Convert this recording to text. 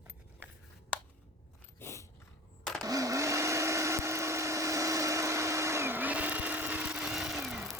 (no speech)